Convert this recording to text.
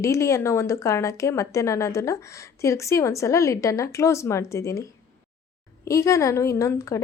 ಹಿಡೀಲಿ ಅನ್ನೋ ಒಂದು ಕಾರಣಕ್ಕೆ ಮತ್ತೆ ನಾನು ಅದನ್ನು ತಿರುಗಿಸಿ ಒಂದು ಸಲ ಲಿಡ್ಡನ್ನು ಕ್ಲೋಸ್ ಮಾಡ್ತಿದ್ದೀನಿ. ಈಗ ನಾನು ಇನ್ನೊಂದು ಕಡೆ.